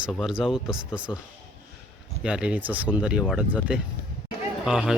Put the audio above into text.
वर जाऊ तसं तसं या लेणीचं सौंदर्य वाढत जाते. हा.